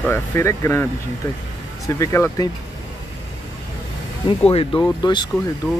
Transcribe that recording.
Olha, a feira é grande, gente. Você vê que ela tem um corredor, dois corredores.